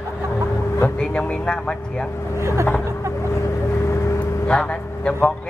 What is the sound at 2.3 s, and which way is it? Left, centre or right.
Speech, right.